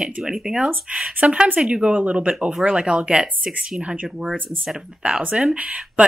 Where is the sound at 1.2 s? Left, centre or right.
Right.